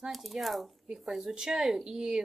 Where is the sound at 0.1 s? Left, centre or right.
Centre.